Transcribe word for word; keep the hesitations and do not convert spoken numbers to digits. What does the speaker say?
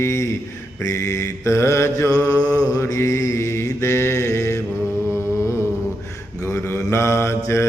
પ્રીત જોડી દેવો, ગુરુના.